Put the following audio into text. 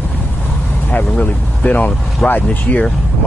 I haven't really been on riding this year.